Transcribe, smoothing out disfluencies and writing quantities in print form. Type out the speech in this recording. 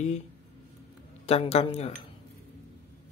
Cangkangnya.